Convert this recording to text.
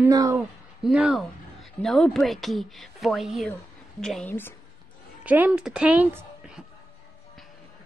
No, no, no bricky for you, James. James detains.